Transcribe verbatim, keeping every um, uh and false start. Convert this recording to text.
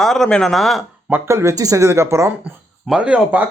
காரணம் என்னன்னா, மக்கள் வச்சு செஞ்சதுக்கப்புறம் மறுபடியும் நம்ம பார்க்க.